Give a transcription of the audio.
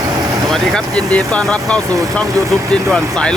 สวัสดีครับ ยินดีต้อนรับเข้าสู่ช่อง YouTube ดินด่วนสาย